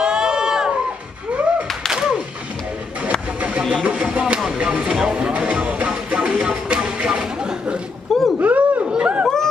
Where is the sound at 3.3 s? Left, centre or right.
Right.